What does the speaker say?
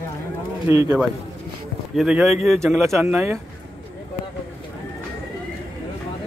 ठीक है भाई। ये देखिए ये जंगला चांदना है ये।